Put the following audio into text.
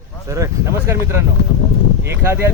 नमस्कार मित्रांनो, एखाद्या.